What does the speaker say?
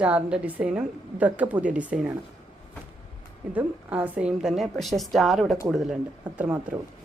സ്റ്റാറിന്റെ ഡിസൈനും ഇതൊക്കെ പുതിയ ഡിസൈനാണ്. ഇതും ആ സെയിം തന്നെ, പക്ഷേ സ്റ്റാർ ഇവിടെ കൂടുതലുണ്ട്, അത്ര മാത്രമേ ഉള്ളൂ.